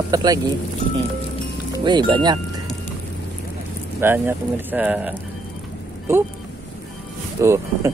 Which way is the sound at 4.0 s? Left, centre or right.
Centre.